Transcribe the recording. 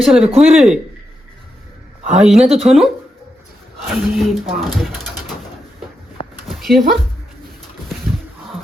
শালা কই রে? হাই না তো থনু। হাই বাপ, কি ব্যাপার?